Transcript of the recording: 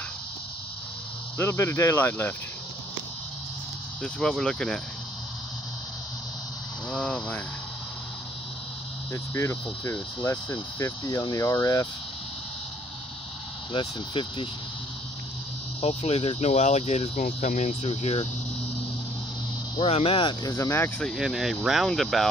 A little bit of daylight left. This is what we're looking at. Oh man. It's beautiful too. It's less than 50 on the RF. Less than 50. Hopefully there's no alligators going to come in through here. Where I'm at is I'm actually in a roundabout.